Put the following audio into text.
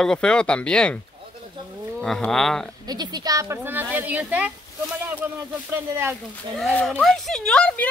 Algo feo también. Ajá. Es que sí, cada persona tiene. ¿Y usted cómo le hace cuando se sorprende de algo? ¡Ay, señor! Mira.